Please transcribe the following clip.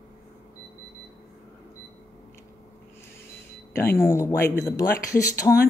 Going all the way with the black this time.